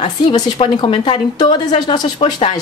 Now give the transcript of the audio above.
Assim, vocês podem comentar em todas as nossas postagens.